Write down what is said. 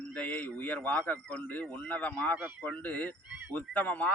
சிந்தையை உயர்வாக கொண்டு, உன்னதமாக கொண்டு, உத்தமமாக.